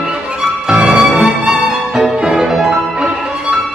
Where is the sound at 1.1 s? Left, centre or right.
Right.